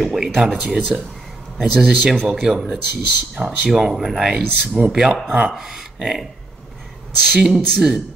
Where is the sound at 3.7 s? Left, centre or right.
Centre.